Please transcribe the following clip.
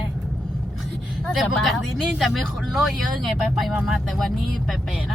แต่ปกตินี่จะมีคนโลเยอะไง ไปไปมามา แต่วันนี้แปลกๆนะ